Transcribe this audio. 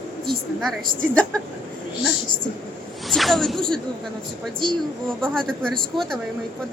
Дійсно, нарешті, да. Нарешті. Чекали дуже довго на цю подію, було багато перешкод, але ми їх подолали.